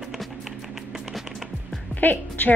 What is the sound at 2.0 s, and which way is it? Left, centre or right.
Music, left.